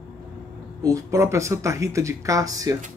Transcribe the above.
Ou própria Santa Rita de Cássia.